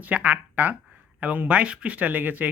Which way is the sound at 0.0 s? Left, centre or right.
Right.